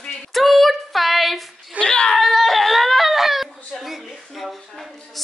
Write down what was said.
Toet 5. Gezellig licht trouwens.